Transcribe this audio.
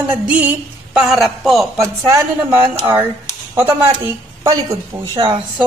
Na D, paharap po. Pag sa ano naman R, automatic, palikod po siya. So,